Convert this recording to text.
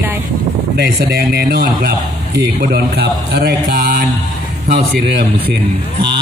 ได้แสดงแน่นอนครับ อีกบ่โดนครับ รายการเฮาสิเริ่มขึ้น